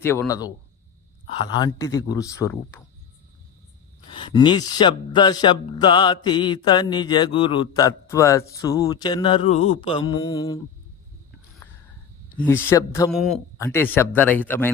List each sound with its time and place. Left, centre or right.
0.0 s speech: centre
4.2 s speech: centre
12.4 s speech: centre